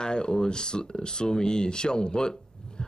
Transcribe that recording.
有须弥相佛。